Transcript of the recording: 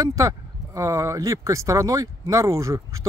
Лента липкой стороной наружу, чтобы